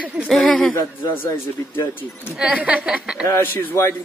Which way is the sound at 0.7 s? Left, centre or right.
Left.